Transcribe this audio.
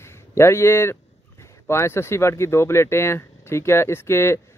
यार ये 580 वाट की दो प्लेटें हैं, ठीक है। इसके।